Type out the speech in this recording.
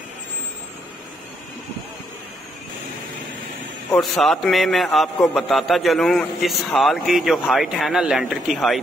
और साथ में मैं आपको बताता चलूं, इस हाल की जो हाइट है ना, लेंटर की हाइट।